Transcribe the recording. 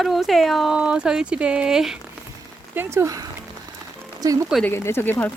바로 오세요. 저희 집에 땡초 저기 묶어야 되겠네. 저기 바로.